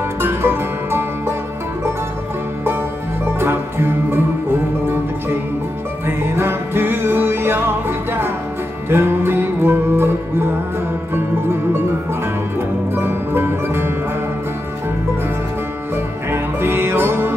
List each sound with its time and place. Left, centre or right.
0.2 s music: right
3.3 s music: right
12.9 s music: right
16.3 s music: right